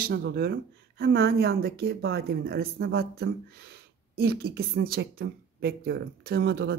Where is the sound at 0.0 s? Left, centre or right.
Right.